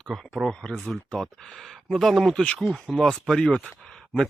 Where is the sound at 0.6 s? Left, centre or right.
Centre.